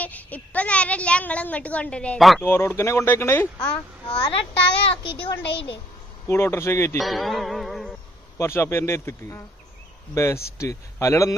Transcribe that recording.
ഇപ്പൊ നേരല്ല ഞങ്ങൾ ഇങ്ങോട്ട് കൊണ്ടുവരാ. ലോറോടുക്കനെ കൊണ്ടേക്കണേ. ആ, ഓരൊട്ടാകെ ഇളക്കിട്ട് കൊണ്ടുപോയില്ലേ. കൂടെ ഓട്ടോറിക്ഷ കയറ്റിട്ട് വർക്ക്ഷോപ്പേന്റെ അടുത്തേക്ക്. ബെസ്റ്റ്. അല്ലടാ.